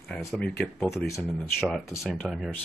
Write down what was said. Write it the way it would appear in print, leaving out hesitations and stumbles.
So let me get both of these in the shot at the same time here.